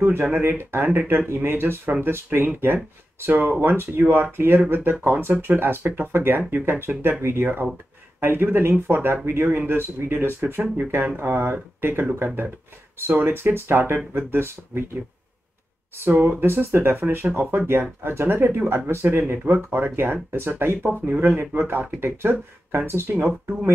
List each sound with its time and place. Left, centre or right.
0.3 s speech: right
16.1 s speech: right